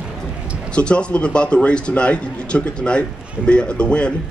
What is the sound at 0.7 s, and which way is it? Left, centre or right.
A man's voice, left.